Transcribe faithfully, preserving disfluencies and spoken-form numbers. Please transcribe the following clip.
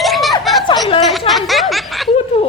ใช่เลยใช่ใช่พูดถูก